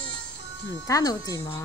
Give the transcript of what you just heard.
Thanop ti ma.